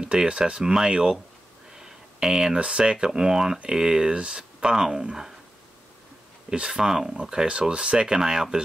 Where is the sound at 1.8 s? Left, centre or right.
Centre.